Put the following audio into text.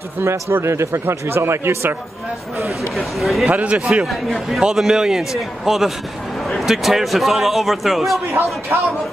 For mass murder in different countries, unlike you, sir. How does it feel? All the millions, all the dictatorships, all the overthrows. Will be held accountable.